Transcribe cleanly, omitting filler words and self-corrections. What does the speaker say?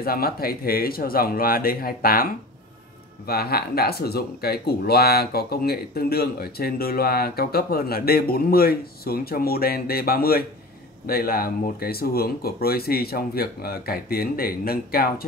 Ra mắt thay thế cho dòng loa D28 và hãng đã sử dụng cái củ loa có công nghệ tương đương ở trên đôi loa cao cấp hơn là D40 xuống cho model D30. Đây là một cái xu hướng của ProAc trong việc cải tiến để nâng cao chất.